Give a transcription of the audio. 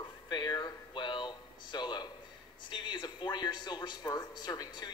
Farewell solo. Stevie is a 4-year Silver Spur, serving 2